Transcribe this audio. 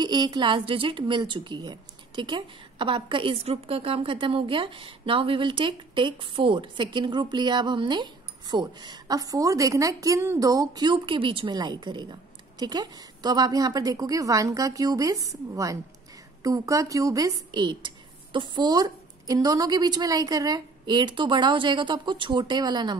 एक last digit मिल चुकी है। ठीक है, अब आपका इस ग्रुप का काम खत्म हो गया। Now we will take 4, second group लिया अब हमने 4। अब 4 देखना है किन दो क्यूब के बीच में लाई करेगा। ठीक है, तो अब आप यहाँ पर देखोगे 1 का क्यूब is 1, 2 का क्यूब is 8, तो 4 इन दोनों के बीच में लाई कर रहा है, 8 तो बड़ा हो जाएगा तो आपको छोटे वाला नंबर।